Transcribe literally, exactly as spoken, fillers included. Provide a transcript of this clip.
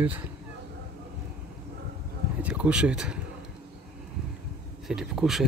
Эти кушают. Филипп кушает.